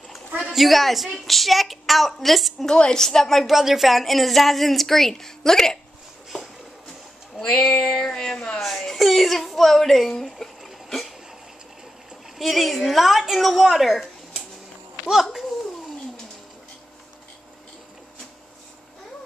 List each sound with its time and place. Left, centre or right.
0.6 s a woman's voice: centre
2.6 s a woman's voice: centre
3.5 s a woman's voice: centre
7.3 s a sound: centre
7.6 s a sound: centre
8.1 s a woman's voice: centre
12.4 s a woman's voice: centre
13.7 s a woman's voice: centre